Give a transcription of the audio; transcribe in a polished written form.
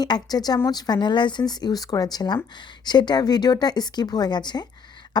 এক চা চামচ vanilla essence use করেছিলাম, সেটা ভিডিওটা স্কিপ হয়ে গেছে।